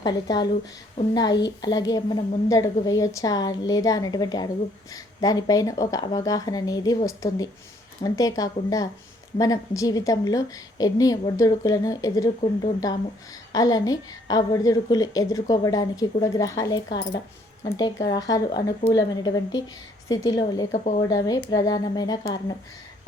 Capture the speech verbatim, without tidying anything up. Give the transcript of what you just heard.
ఫలితాలు ఉన్నాయి, అలాగే మనం ముందడుగు వేయొచ్చా లేదా అనేటువంటి అడుగు దానిపైన ఒక అవగాహన అనేది వస్తుంది. అంతేకాకుండా మనం జీవితంలో ఎన్ని ఒడిదుడుకులను ఎదుర్కొంటుంటాము. అలానే ఆ ఒడిదుడుకులు ఎదుర్కోవడానికి కూడా గ్రహాలే కారణం. అంటే గ్రహాలు అనుకూలమైనటువంటి స్థితిలో లేకపోవడమే ప్రధానమైన కారణం.